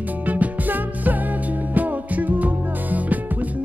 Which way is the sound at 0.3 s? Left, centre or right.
Right.